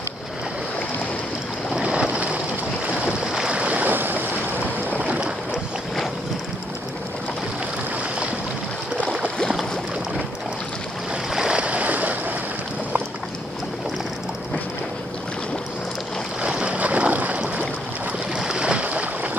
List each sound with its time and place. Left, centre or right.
1.8 s vehicle: right
3.3 s stream: centre; by 4.3 s right
4.9 s boat: right
11.3 s waves: centre
11.6 s boat: right
16.4 s boat: right
18.3 s boat: centre